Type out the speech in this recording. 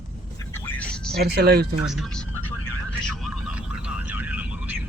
Parcel આવ્યું છે તમારું.